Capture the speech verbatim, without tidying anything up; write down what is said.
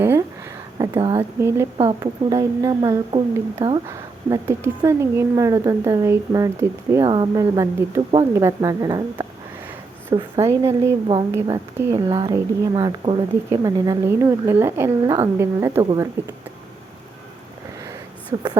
ಅದಾದಮೇಲೆ ಪಾಪು ಕೂಡ ಇನ್ನೂ ಮಲ್ಕೊಂಡಿದ್ದ. ಮತ್ತು ಟಿಫನಿಗೆ ಏನು ಮಾಡೋದು ಅಂತ ವೆಯ್ಟ್ ಮಾಡ್ತಿದ್ವಿ. ಆಮೇಲೆ ಬಂದಿದ್ದು ವಾಂಗಿಬಾತ್ ಮಾಡೋಣ ಅಂತ. ಸೊ ಫೈನಲಿ ವಾಂಗಿಬಾತ್ಗೆ ಎಲ್ಲ ರೆಡಿ ಮಾಡ್ಕೊಳ್ಳೋದಕ್ಕೆ ಮನೆಯಲ್ಲಿ ಏನೂ ಇರಲಿಲ್ಲ, ಎಲ್ಲ ಅಂಗಡಿನಲ್ಲೇ ತೊಗೊಬರ್ಬೇಕಿತ್ತು. ಸೊ.